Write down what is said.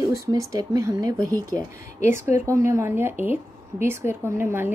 उसमें स्टेप में हमने वही किया है। ए स्क्वायर को हमने मान लिया ए, बी स्क्वायर को हमने मान लिया।